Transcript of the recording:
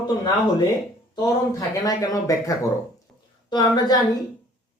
না হলে ত্বরণ থাকে না কেন ব্যাখ্যা করো। তো আমরা জানি।